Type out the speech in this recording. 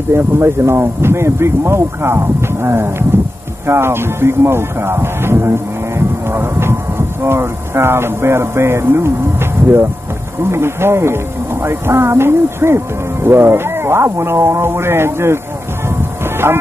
The information on. Man, Big Mo called. Man. He called me, Big Mo called. Man, you know, I'm sorry to call and bear the bad news. Yeah. School and passed. I'm like, nah, man, you tripping. Right. So I went on over there and just, I'm